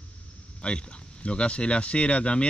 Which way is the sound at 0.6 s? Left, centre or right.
Left.